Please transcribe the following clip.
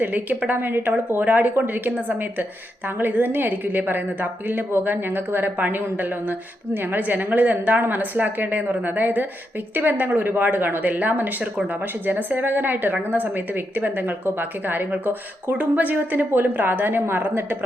തെളിയിക്കപ്പെടാൻ വേണ്ടിയിട്ട് അവൾ പോരാടിക്കൊണ്ടിരിക്കുന്ന സമയത്ത് താങ്കൾ ഇത് തന്നെയായിരിക്കില്ലേ പറയുന്നത്, അപ്പീലിന് പോകാൻ ഞങ്ങൾക്ക് വേറെ പണിയുണ്ടല്ലോ എന്ന്. അപ്പം ഞങ്ങൾ ജനങ്ങളിത് എന്താണ് മനസ്സിലാക്കേണ്ടതെന്ന് പറയുന്നത്, അതായത് വ്യക്തിബന്ധങ്ങൾ ഒരുപാട് കാണും, അതെല്ലാ മനുഷ്യർക്കും ഉണ്ടാവും. പക്ഷെ ജനസേവകനായിട്ട് ഇറങ്ങുന്ന സമയത്ത് വ്യക്തിബന്ധങ്ങൾക്കോ ബാക്കി കാര്യങ്ങൾക്കോ കുടുംബജീവിതത്തിന് പോലും പ്രാധാന്യം മറന്നിട്ട്.